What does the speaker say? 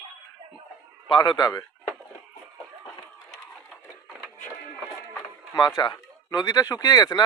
পার হতে হবে। মাচা নদীটা শুকিয়ে গেছে না?